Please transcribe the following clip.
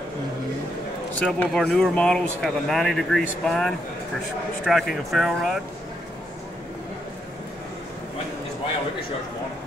Several of our newer models have a 90-degree spine for striking a ferro rod.